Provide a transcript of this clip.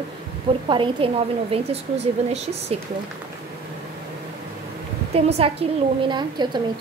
por R$ 49,90, exclusivo neste ciclo. Temos aqui Lumina, que eu também